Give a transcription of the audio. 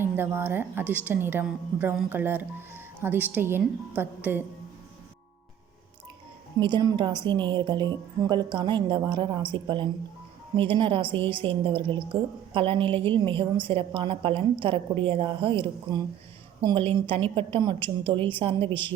இந்த வார அதிர்ஷ்ட நிறம் பிரவுன் கலர். அதிர்ஷ்ட எண் 10. மிதுனம் ராசி நேயர்களே, உங்களுக்கான இந்த வார ராசி பலன். மிதுன ராசியை சேர்ந்தவர்களுக்கு பல நிலையில் மிகவும் சிறப்பான பலன் தரக்கூடியதாக இருக்கும். உங்களின் தனிப்பட்ட மற்றும் தொழில் சார்ந்த விஷயம்.